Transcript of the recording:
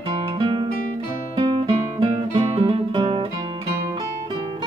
(no speech)